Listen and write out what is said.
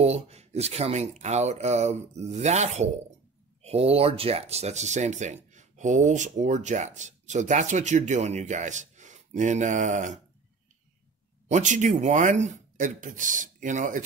Is coming out of that hole. Hole or jets. That's the same thing. Holes or jets. So that's what you're doing, you guys. And once you do one, it's, you know, it's